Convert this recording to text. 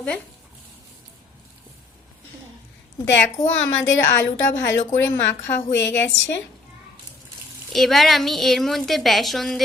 দেখো আমাদের আলুটা ভালো করে মাখা হয়ে গেছে। এবার আমি এর মধ্যে বেসন।